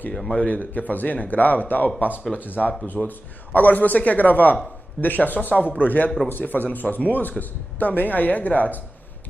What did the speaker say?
Que a maioria quer fazer, né? Grava e tal, passa pelo WhatsApp pros outros. Agora, se você quer gravar, deixar só salvo o projeto para você fazendo suas músicas, também aí é grátis.